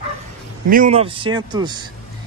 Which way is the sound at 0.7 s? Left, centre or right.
Right.